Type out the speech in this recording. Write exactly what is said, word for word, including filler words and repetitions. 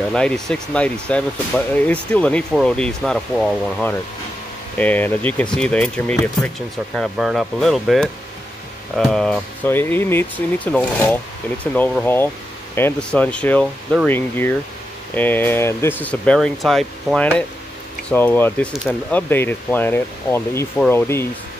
ninety-six, ninety-seven, so, but it's still an E four O D, it's not a four R one hundred. And as you can see, the intermediate frictions are kind of burned up a little bit. Uh, so it, it needs it needs an overhaul. It needs an overhaul, and the sunshield, the ring gear, and this is a bearing type planet. So uh, this is an updated planet on the E four O Ds.